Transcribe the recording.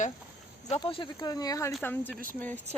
Złapał się, tylko nie jechali tam, gdzie byśmy chcieli.